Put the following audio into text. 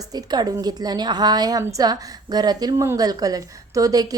व्यवस्थित काढून घेतला आणि हा आहे आमचा घरातील मंगल कलश, तो देखील.